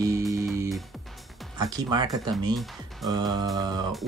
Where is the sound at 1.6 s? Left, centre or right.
Centre.